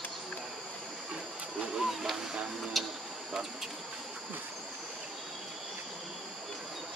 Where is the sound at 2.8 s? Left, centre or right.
Centre.